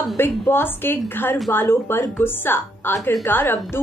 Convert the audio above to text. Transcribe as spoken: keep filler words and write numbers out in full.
Big boss के घर वालों पर गुस्सा, आखिरकार अब्दू।